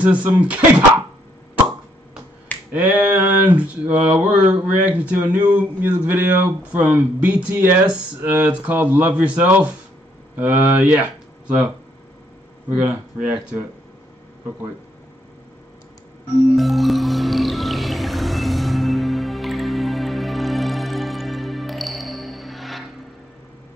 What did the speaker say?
To some K-pop! And we're reacting to a new music video from BTS. It's called Love Yourself. Yeah, so we're gonna react to it real quick.